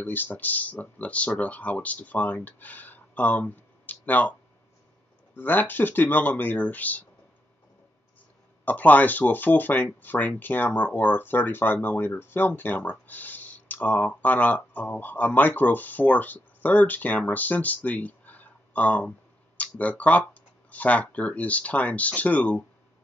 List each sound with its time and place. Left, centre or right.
0.0 s speech: left
8.6 s speech: left